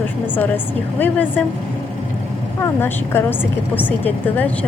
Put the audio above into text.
Тож ми зараз їх вивеземо, а наші карасики посидять до вечора.